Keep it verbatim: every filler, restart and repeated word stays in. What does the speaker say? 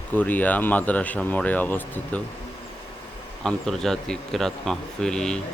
Korea মাদ্রাসা মোড়ে অবস্থিত আন্তর্জাতিক কেরাত মাহফিল।